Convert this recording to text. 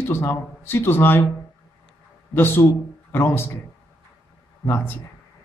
To znamo, svi to znaju da su romske nacije.